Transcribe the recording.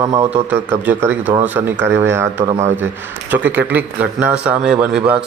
આવતો તો કબજે કરી ધોરણસરની કાર્યવાહી હાથ ધરવામાં આવી છે. જોકે કેટલીક ઘટના સામે વન વિભાગ.